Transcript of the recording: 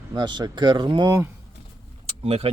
Наше кермо.